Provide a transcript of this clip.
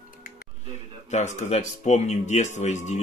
Так сказать, вспомним детство из